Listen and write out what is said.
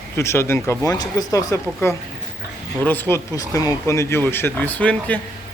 Тут ще один кабанчик остався поки. В розход пустимо в понеділок ще дві свинки.